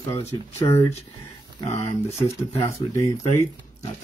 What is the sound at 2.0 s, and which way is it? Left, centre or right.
Speech, left.